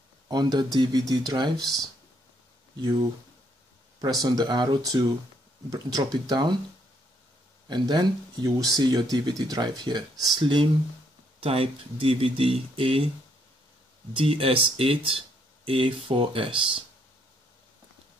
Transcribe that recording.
Under DVD drives, you press on the arrow to drop it down, and then you will see your DVD drive here, Slim Type DVD A DS8 A4S.